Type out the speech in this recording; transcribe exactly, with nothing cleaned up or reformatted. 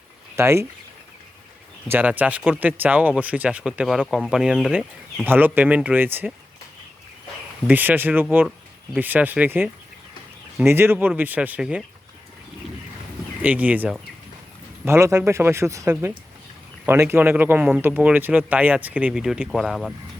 তাই যারা চাষ করতে চাও অবশ্যই চাষ করতে পারো, কোম্পানির আন্ডারে ভালো পেমেন্ট রয়েছে। বিশ্বাসের উপর বিশ্বাস রেখে, নিজের উপর বিশ্বাস রেখে এগিয়ে যাও। ভালো থাকবে সবাই, সুস্থ থাকবে। অনেকে অনেক রকম মন্তব্য করেছিল, তাই আজকের এই ভিডিওটি করা আমার।